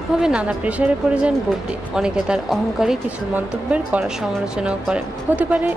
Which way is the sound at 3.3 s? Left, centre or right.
Centre.